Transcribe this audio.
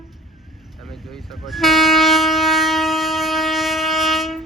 તમે જોઈ શકો છો.